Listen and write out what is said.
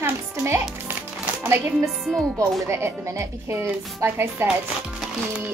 Hamster mix, and I give him a small bowl of it at the minute because, like I said, he